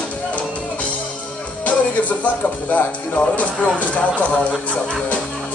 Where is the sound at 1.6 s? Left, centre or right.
Left.